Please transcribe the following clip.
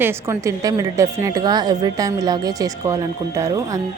చేసుకొని తింటే మీరు డెఫినెట్గా ఎవ్రీ టైం ఇలాగే చేసుకోవాలనుకుంటారు.